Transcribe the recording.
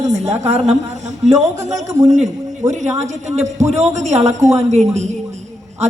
കാരണം ലോകങ്ങൾക്ക് മുന്നിൽ ഒരു രാജ്യത്തിന്റെ പുരോഗതി അളക്കുവാൻ വേണ്ടി.